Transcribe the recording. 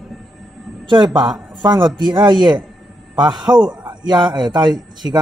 再把翻个第二页，把后压耳带切。